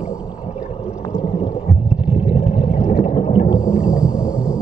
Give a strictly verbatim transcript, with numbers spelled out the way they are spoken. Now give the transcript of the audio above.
(no speech)